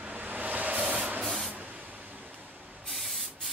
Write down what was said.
(no speech)